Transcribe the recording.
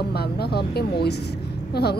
Mà nó thơm cái mùi, nó thơm.